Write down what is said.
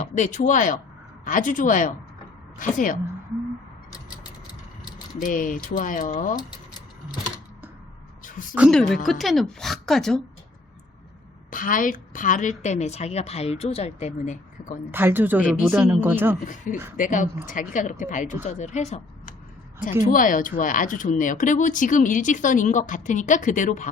네, 좋아요. 아주 좋아요. 가세요. 네, 좋아요. 좋습니다. 근데 왜 끝에는 확 가죠? 발을 때문에, 자기가 발 조절 때문에 그거는. 발 조절을 네, 못 하는 거죠? 내가 자기가 그렇게 발 조절을 해서. 자, 하긴. 좋아요, 좋아요. 아주 좋네요. 그리고 지금 일직선인 것 같으니까 그대로.